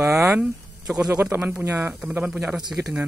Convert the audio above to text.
Syukur-syukur teman-teman punya rezeki dengan